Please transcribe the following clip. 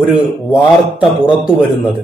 ഒരു വാർത്ത പുറത്തു വരുന്നത്.